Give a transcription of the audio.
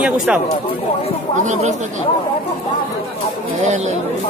Gustavo. Um abraço pra quem?